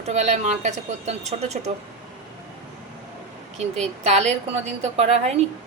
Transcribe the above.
ছোটোবেলায় মার কাছে করতাম ছোট ছোট, কিন্তু এই তালের কোনো দিন তো করা হয়নি।